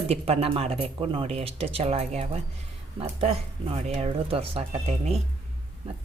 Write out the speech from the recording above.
ದಿಪ್ಪನ್ನು ಮಾಡಬೇಕು. ನೋಡಿ ಎಷ್ಟು ಚಲೋ ಆಗ್ಯಾವ. ಮತ್ತು ನೋಡಿ ಎರಡೂ ತೋರ್ಸಾಕತ್ತೇನಿ. ಮತ್ತು.